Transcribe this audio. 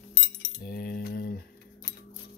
And